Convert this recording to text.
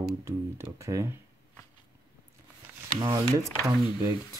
We do it. Okay, now let's come back.